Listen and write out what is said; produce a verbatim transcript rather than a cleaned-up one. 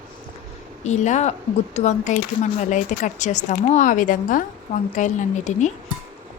ఇలా గుత్తి వంకాయకి మనం ఎలా అయితే కట్ చేస్తామో ఆ విధంగా వంకాయలన్నిటినీ.